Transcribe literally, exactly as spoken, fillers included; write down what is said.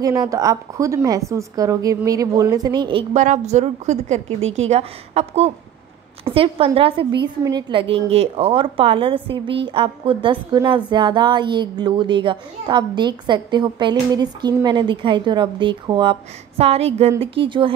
ना तो आप खुद महसूस करोगे, मेरे बोलने से नहीं, एक बार आप ज़रूर खुद करके देखिएगा। आपको सिर्फ पंद्रह से बीस मिनट लगेंगे और पार्लर से भी आपको दस गुना ज़्यादा ये ग्लो देगा। तो आप देख सकते हो, पहले मेरी स्किन मैंने दिखाई थी और अब देखो आप सारी गंदगी जो है।